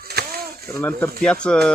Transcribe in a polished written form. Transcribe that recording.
तर नंतर त्याच.